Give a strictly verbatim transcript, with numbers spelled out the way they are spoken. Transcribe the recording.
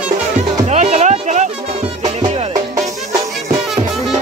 चलो चलो चलो।